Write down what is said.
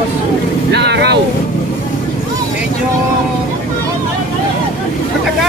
Ilang araw? Medyo matagal.